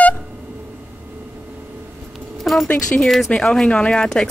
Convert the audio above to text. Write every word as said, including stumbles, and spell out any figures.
I don't think she hears me. Oh, hang on. I gotta text.